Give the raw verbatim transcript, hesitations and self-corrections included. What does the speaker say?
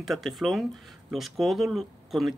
Teflón, los codos.